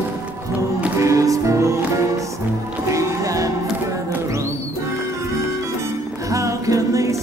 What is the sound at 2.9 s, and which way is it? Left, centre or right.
Music, right.